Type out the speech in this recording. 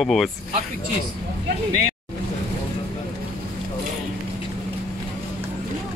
Пробовать. Cheese.